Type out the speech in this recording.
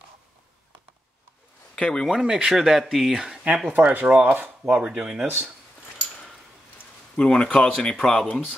Okay, we want to make sure that the amplifiers are off while we're doing this. We don't want to cause any problems.